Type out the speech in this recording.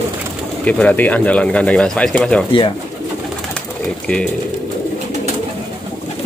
Oke, berarti andalan kandang Mas Faiz ki, Mas yo. Iya. Oke.